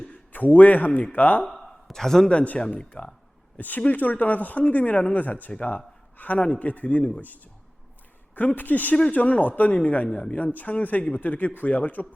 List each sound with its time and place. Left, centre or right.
0.1 s a sound: left
0.9 s speech: left
1.9 s a man's voice: centre
2.3 s speech: left
3.8 s speech: left
5.5 s speech: left
8.5 s speech: left